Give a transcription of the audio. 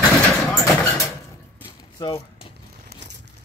All right. So.